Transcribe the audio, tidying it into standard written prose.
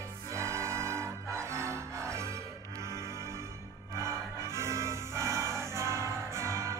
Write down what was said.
Tanah airku, tanah tumpah.